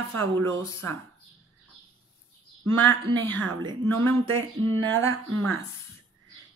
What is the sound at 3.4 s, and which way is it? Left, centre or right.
Speech, right.